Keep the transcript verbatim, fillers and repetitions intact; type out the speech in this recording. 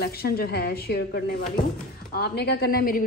Collection जो है share करने वाली हूँ। आपने क्या करना है, मेरी।